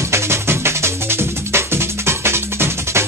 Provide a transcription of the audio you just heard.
(no speech)